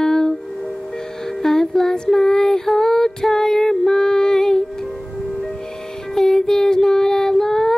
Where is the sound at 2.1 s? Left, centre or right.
Centre.